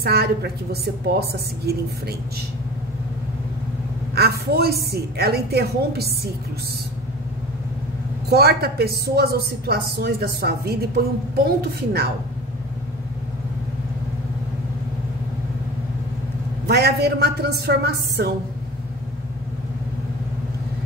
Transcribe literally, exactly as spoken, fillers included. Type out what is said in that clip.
Para que você possa seguir em frente. A foice, ela interrompe ciclos, corta pessoas ou situações da sua vida e põe um ponto final. Vai haver uma transformação.